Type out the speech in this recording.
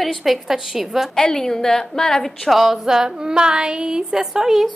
Expectativa. É linda, maravilhosa, mas é só isso.